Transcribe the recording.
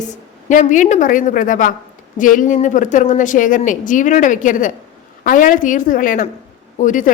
ഞാൻ വീണ്ടും പറയുന്നു പ്രതാപ, ജയിലിൽ നിന്ന് പുറത്തിറങ്ങുന്ന ശേഖരനെ ജീവനോടെ വെക്കരുത്. അയാളെ തീർത്തു കളയണം. ഒരു